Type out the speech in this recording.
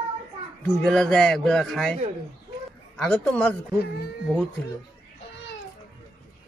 দুই বেলা যায়, এক বেলা খায়। আগে তো মাছ খুব বহুত ছিল।